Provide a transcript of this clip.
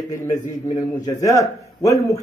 المزيد من المنجزات.